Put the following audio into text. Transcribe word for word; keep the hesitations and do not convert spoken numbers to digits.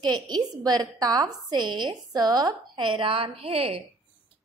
के इस बर्ताव से सब हैरान है।